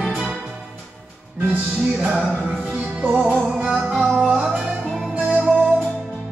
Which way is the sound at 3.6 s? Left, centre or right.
Centre.